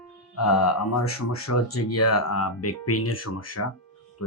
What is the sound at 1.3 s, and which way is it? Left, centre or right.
Speech, left.